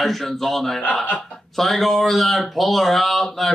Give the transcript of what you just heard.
Questions all night long. So I go over there, I pull her out, and I